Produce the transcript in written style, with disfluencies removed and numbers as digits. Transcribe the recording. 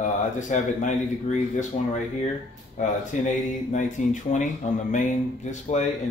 I just have it 90 degrees, this one right here, 1080, 1920 on the main display, and